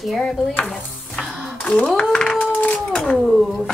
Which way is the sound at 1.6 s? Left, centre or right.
Centre.